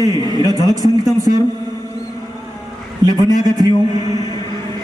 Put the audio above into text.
र झलक सङ्गीतम सरले बनाएका थियौँ।